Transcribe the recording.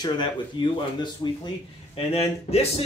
Share that with you on this weekly. And then this